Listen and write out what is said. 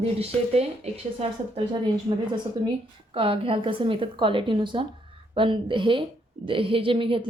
150 ते 160-70च्या रेंजमध्ये, जसं तुम्ही घ्याल तसं मिळतात क्वालिटीनुसार. पण हे जे मी घेतलं.